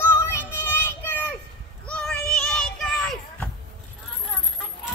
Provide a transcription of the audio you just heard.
Lowering the anchors! Lower the anchors!